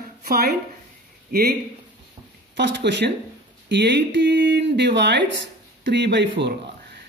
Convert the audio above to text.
Find 8. First question, 18 divides 3 by 4.